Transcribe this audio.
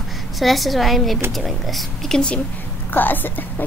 So this is where I'm going to be doing this. You can see my closet.